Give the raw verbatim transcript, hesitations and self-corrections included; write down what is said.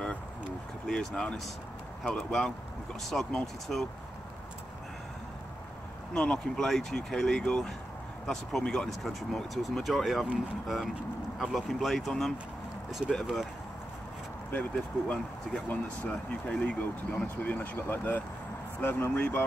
A couple of years now, and it's held up well. We've got a S O G multi-tool, non-locking blades, U K legal. That's the problem we got in this country with multi-tools. The majority of them um, have locking blades on them. It's a bit of a bit of a difficult one to get one that's uh, U K legal, to be honest with you, unless you've got like the eleven and rebar.